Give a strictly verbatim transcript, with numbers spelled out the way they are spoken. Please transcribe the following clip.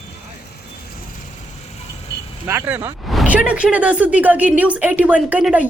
ಮ್ಯಾಟ್ರೇನು? ಕ್ಷಣ ಕ್ಷಣದ ಸುದ್ದಿಗಾಗಿ news eighty one Kannada.